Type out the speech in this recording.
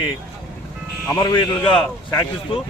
అమరవీరులుగా శాఖిస్తూ.